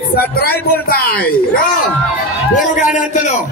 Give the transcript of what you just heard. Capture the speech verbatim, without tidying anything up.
Sa triple tie. No? Puro ganan to, no?